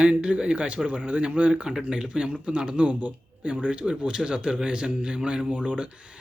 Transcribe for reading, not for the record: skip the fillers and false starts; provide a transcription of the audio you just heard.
എന്റെ ഒരു കാഴ്ചപ്പാട് പറയുന്നത്, നമ്മളതിനെ കണ്ടിട്ടുണ്ടെങ്കിൽ ഇപ്പോൾ നമ്മളിപ്പോൾ നടന്നു പോകുമ്പോൾ ഇപ്പോൾ നമ്മുടെ ഒരു പൂച്ച ചത്ത് കിടക്കുകയെന്ന് വെച്ചിട്ടുണ്ടെങ്കിൽ നമ്മളതിന്റെ മുകളിലൂടെ.